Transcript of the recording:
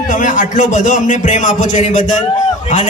તમે આટલો બધો અમને પ્રેમ આપો છો એની બદલ. અને